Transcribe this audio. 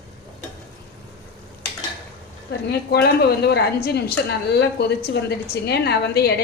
பாருங்க, குழம்பு வந்து ஒரு 5 நிமிஷம் நல்லா கொதிச்சு வந்துடுச்சுங்க. நான் வந்து.